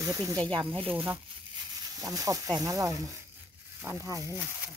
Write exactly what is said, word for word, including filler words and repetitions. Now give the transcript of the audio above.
เดี๋ยวพินจะยำให้ดูเนาะ ยำกบแสนอร่อยนะ บ้านไทยให้หน่อย